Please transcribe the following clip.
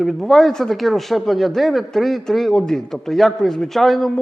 Відбувається таке розщеплення 9, 3, 3, 1, тобто як при звичайному.